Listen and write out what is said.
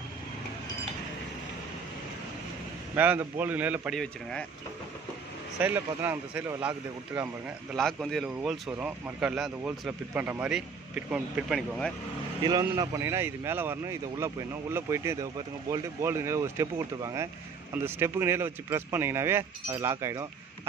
மேலே அந்த போல்டு நேரில் படி வச்சுருங்க. சைடில் பார்த்தோன்னா அந்த சைடில் ஒரு லாக் இதை கொடுத்துருக்காங்க பாருங்க. இந்த லாக் வந்து இதில் ஒரு ஹோல்ஸ் வரும் மர்க்காடில், அந்த ஹோல்ஸில் ஃபிட் பண்ணுற மாதிரி ஃபிட் பண்ணிக்கோங்க. இதில் வந்து என்ன பண்ணீங்கன்னா இது மேலே வரணும், இதை உள்ளே போயிடணும். உள்ளே போயிட்டு இதை பார்த்துங்க, போல்டு நேரில் ஒரு ஸ்டெப்பு கொடுத்துருப்பாங்க. அந்த ஸ்டெப்புக்கு நேரில் வச்சு ப்ரெஸ் பண்ணிங்கனாவே அது லாக் ஆகிடும்.